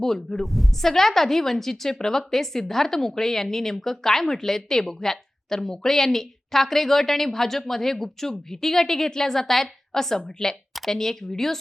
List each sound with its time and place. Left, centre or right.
0.0 s a woman's voice: centre